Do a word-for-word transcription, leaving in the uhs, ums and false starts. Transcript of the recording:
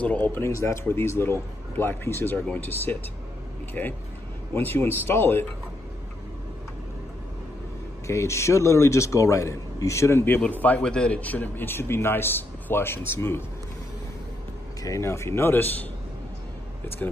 Little openings, that's where these little black pieces are going to sit, okay? Once you install it, okay, it should literally just go right in. You shouldn't be able to fight with it. It shouldn't, it should be nice, flush, and smooth. Okay, now if you notice, it's gonna